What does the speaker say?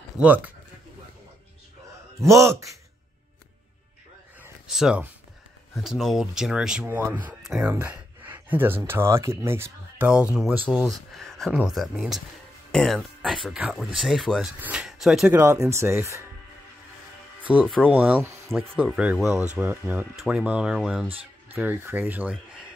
Look. Look! So, that's an old Generation 1, and it doesn't talk. It makes bells and whistles. I don't know what that means. And I forgot where the safe was. So I took it off in safe. Flew it for a while. Like, flew it very well as well. You know, 20 mile an hour winds, very crazily.